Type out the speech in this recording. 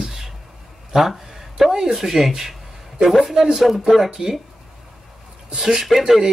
Tá? Então é isso, gente. Eu vou finalizando por aqui. Suspenderei.